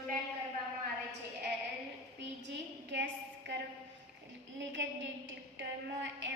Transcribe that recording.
જોડાણ કરવામાં આવે છે. LPG gas leakage ડિટેક્ટરમાં.